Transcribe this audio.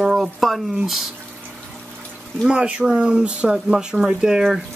Buttons, mushrooms, that mushroom right there.